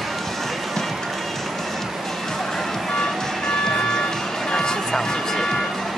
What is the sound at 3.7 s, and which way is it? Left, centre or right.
Music, left.